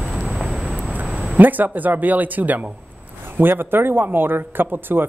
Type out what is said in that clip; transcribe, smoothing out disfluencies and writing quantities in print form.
Next up is our BLE2 demo. We have a 30-watt motor coupled to a